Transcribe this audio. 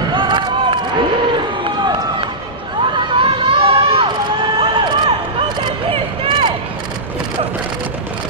Não desiste!